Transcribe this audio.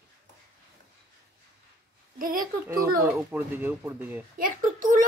দেখে একটু তুলো, উপর দিকে, উপর দিকে একটু তুলো।